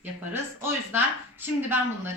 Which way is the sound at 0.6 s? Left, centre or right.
Centre.